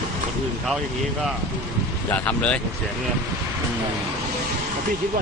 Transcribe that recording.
คนอื่นเขาอย่างนี้ก็ อย่าทำเลย เสียเงิน พี่คิดว่า